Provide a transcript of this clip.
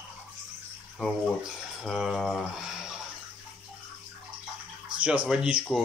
Вот. Сейчас водичку